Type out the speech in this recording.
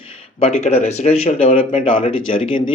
But ఇక్కడ residential development already జరిగింది.